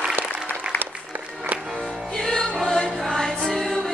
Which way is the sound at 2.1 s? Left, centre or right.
Centre.